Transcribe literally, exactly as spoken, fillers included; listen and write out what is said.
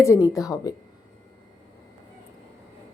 ভেজে নিতে হবে।